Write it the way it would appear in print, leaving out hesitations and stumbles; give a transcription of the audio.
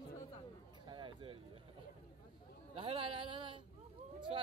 开来这里了，来来来来来，出来。